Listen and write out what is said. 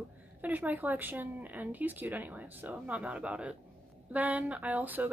finish my collection, and he's cute anyway, so I'm not mad about it. Then I also